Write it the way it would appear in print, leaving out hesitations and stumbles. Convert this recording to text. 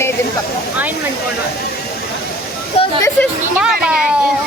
இதுன்னு பார்க்கலாம். ஆயின்மெண்ட் போடணும். So this is மாமா.